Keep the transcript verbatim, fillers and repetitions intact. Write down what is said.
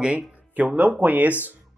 Alguém que eu não conheço.